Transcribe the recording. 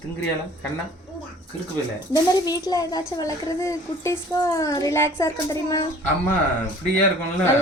திங்கிறியால கண்ணா கிறுக்கு போயில. இந்த மாதிரி வீட்டில் ஏதாச்சும் வளர்க்குறது குட்டீஸ்க்கும் ரிலாக்ஸாக இருக்கும் தெரியுமா? ஆமா, ஃப்ரீயா இருக்கும்ல.